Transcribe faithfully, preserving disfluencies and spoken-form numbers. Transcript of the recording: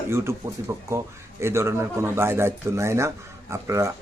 YouTube কর্তৃপক্ষ এই ধরনের কোনো দায় দায়িত্ব নেয় না। আপনারা।